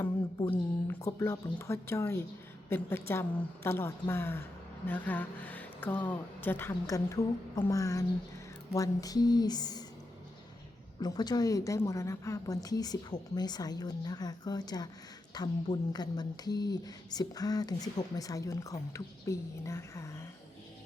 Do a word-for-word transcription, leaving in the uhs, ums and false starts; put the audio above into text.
ำบุญครบรอบหลวงพ่อจ้อยเป็นประจำตลอดมานะคะ ก็จะทำกันทุกประมาณ วันที่ หลวงพ่อจ้อยได้มรณภาพวันที่ สิบหก เมษายนนะคะ ก็จะทำบุญกันวันที่ สิบห้าถึงสิบหก เมษายนของทุกปีนะคะ